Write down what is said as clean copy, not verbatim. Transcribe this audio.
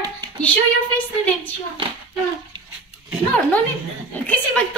You show your face to them. Show. No, no need. Kasi mag